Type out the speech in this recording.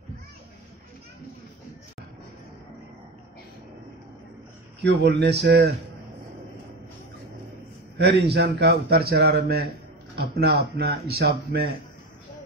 क्यों बोलने से हर इंसान का उतार चढ़ाव में अपना अपना हिसाब में।